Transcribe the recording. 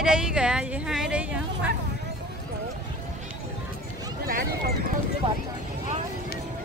Đi kìa, dì hai đi nha.